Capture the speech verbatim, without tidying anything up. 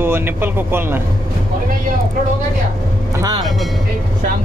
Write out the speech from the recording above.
वो निप्पल को खोलना। और ये अपलोड होगा क्या? हाँ, शाम।